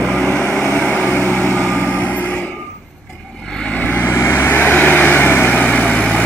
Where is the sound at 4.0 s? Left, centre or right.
Left; by 6.2 s centre.